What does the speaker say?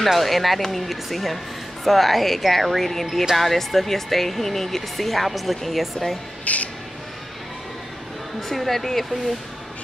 No, and I didn't even get to see him. So I had got ready and did all that stuff yesterday. He didn't even get to see how I was looking yesterday. You see what I did for you?